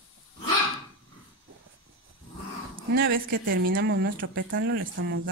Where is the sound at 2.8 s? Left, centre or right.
Right.